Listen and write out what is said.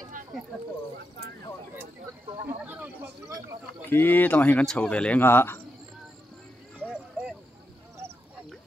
Khi tlangah hian kan chho ve leng a.